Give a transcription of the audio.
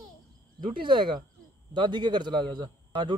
Duty जाएगा? दादी के घर चला जा, जा। हाँ।